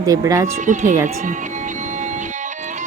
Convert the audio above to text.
দেবরাজ উঠে গেছে।